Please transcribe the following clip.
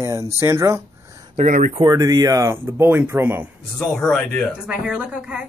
And Sandra, they're going to record the bowling promo. This is all her idea. Does my hair look okay?